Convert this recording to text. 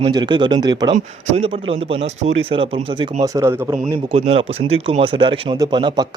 அமைஞ்சிருக்கு கருடன் திரைப்படம். ஸோ இந்த படத்தில் வந்து பார்த்தீங்கன்னா சூரி சார், அப்புறம் சசிகுமார் சார், அதுக்கப்புறம் உன்னி முகுந்தன், அப்புறம் செந்தில்குமார் சார் டேரக்ஷன் வந்து பார்த்தீங்கன்னா பக்கா.